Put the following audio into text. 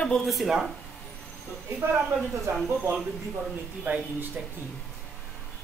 বলতেছিলাম, তো এবার আমরা যেটা জানবো বল বৃদ্ধিকরণ নীতি বা এই জিনিসটা কি।